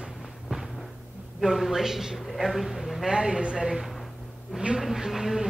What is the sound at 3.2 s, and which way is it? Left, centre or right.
Speech, centre.